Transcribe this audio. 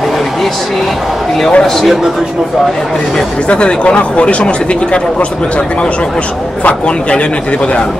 Δημιουργήσει τηλεόραση με τρισδιάστατη εικόνα, χωρίς όμως τη θήκη κάποιου πρόσθετου εξαρτήματος όπως φακών, γυαλιών ή οτιδήποτε άλλο.